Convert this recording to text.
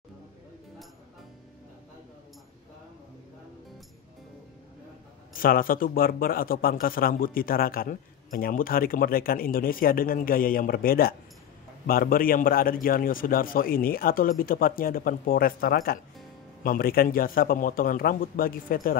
Salah satu barber atau pangkas rambut di Tarakan menyambut Hari Kemerdekaan Indonesia dengan gaya yang berbeda. Barber yang berada di Jalan Yos Sudarso ini, atau lebih tepatnya depan Polres Tarakan, memberikan jasa pemotongan rambut bagi veteran.